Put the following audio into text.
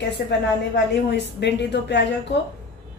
कैसे बनाने वाली हूँ इस भिंडी दो प्याजा को।